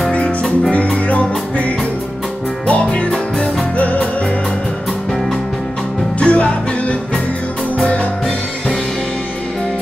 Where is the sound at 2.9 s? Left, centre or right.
Left.